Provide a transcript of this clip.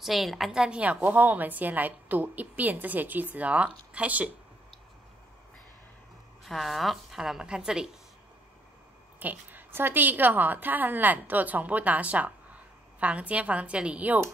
所以按暂停了过后，我们先来读一遍这些句子哦。开始。好，好了，我们看这里。OK，所以第一个哈，他很懒惰，从不打扫房间，房间里又。